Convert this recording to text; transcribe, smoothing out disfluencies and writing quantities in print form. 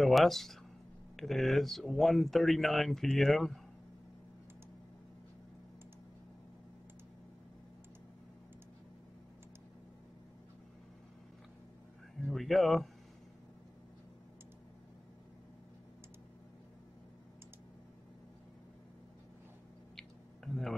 The West. It is 1:39 p.m. Here we go. And then